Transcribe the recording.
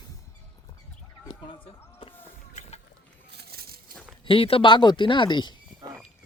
ही इथं बाग होती ना आधी.